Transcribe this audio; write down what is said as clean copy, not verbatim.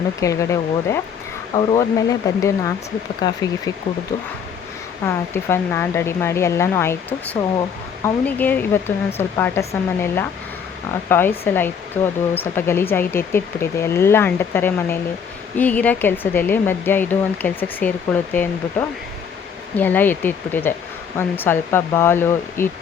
ಕೆಳಗಡೆ ಹೋದೆ. ಅವ್ರು ಹೋದ್ಮೇಲೆ ಬಂದು ನಾನು ಸ್ವಲ್ಪ ಕಾಫಿ ಗೀಫಿ ಕುಡಿದು, ಟಿಫನ್ ನಾನು ರೆಡಿ ಮಾಡಿ ಎಲ್ಲನೂ ಆಯಿತು. ಸೊ ಅವನಿಗೆ ಇವತ್ತು ನಾನು ಸ್ವಲ್ಪ ಆಟ ಸಾಮಾನೆಲ್ಲ, ಟಾಯ್ಸ್ ಎಲ್ಲ ಇತ್ತು, ಅದು ಸ್ವಲ್ಪ ಗಲೀಜಾಗಿತ್ತು, ಎತ್ತಿಟ್ಬಿಟ್ಟಿದ್ದೆ. ಎಲ್ಲ ಅಂಡ್ತಾರೆ ಮನೇಲಿ. ಈಗಿರೋ ಕೆಲಸದಲ್ಲಿ ಮಧ್ಯ ಇದು ಒಂದು ಕೆಲ್ಸಕ್ಕೆ ಸೇರಿಕೊಳ್ಳುತ್ತೆ ಅಂದ್ಬಿಟ್ಟು ಎಲ್ಲ ಎತ್ತಿಟ್ಬಿಟ್ಟಿದ್ದೆ. ಒಂದು ಸ್ವಲ್ಪ ಬಾಲು.